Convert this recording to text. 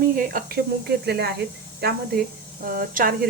मी हे अख्खे मूग घेतलेले आहेत, त्यामध्ये 4 हिरवी.